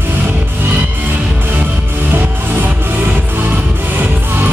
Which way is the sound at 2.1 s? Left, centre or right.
Right.